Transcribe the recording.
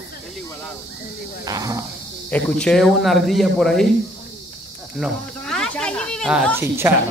El Igualado. Ajá. ¿Escuché una ardilla por ahí? No. Ah, chicharra.